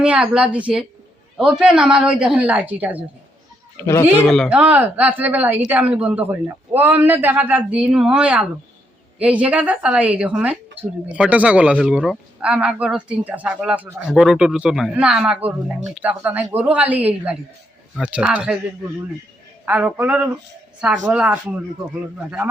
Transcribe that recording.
আগলা দিছে ওপেন আমার ওই দেখেন লাইটিটা জ্বলে। রাত্রেবেলা? ও রাত্রেবেলা এটা আমি বন্ধ করি না। ও এমনি দেখা যায় দিন ময় আলো। এই জায়গাতে তারা এইরকমের চুরি করে। কয়টা ছাগল আছিল গরু? আমার ঘরত তিনটা ছাগল আছে। গরু টরু তো নাই? না, আমার গরু নাই, মিথ্যা কথা নাই। গরু খালি এই বাড়ি। আর সেদের গরু নেই। আর সকলের ছাগল আট মুরুখ সকলের বাড়ি। আমার।